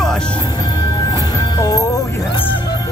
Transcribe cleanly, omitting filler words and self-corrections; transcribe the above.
Rush! Oh, yes.